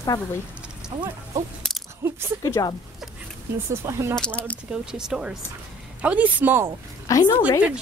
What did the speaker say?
Probably. I want. Oh, oops. Good job. This is why I'm not allowed to go to stores. How are these small? I know, right?